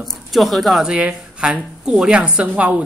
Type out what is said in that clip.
就喝到了这些含过量砷化物。